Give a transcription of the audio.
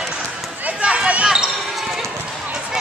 Right back, right back.